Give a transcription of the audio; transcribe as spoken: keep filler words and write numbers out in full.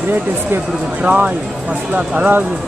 Great escape இருக்குது, Troy first class. அதாவது.